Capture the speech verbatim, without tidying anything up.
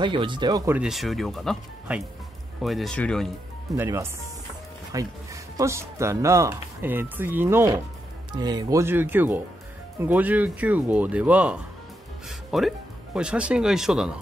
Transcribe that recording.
作業自体はこれで終了かな。はい。これで終了になります。はい。そしたら、えー、次の、えー、ごじゅうきゅう号。ごじゅうきゅう号では、あれ？これ写真が一緒だな。